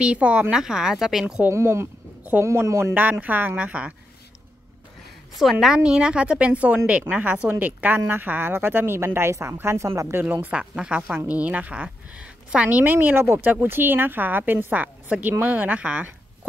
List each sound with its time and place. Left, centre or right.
0.0 s a woman's voice: centre
1.5 s a woman's voice: right
2.9 s a woman's voice: right
3.5 s a woman's voice: right
5.3 s a woman's voice: centre
5.8 s a woman's voice: centre; by 10.2 s right
10.2 s a woman's voice: right
10.5 s a woman's voice: centre